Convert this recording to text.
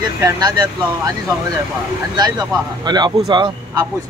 फेर्ना येतलो आनी सगळें जावपा आनी जाय जावपा आहा. आनी आपूस आहा. आपूस.